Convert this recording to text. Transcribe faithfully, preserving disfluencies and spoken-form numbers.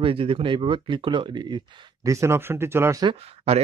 এই যে দেখুন, এইভাবে ক্লিক করলে রিসেন্ট অপশনটি চলে আসে। আর।